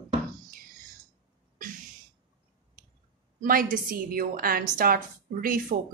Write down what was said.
Might deceive you and start refocusing.